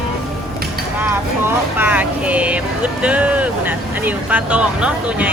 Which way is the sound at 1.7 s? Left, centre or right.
Centre.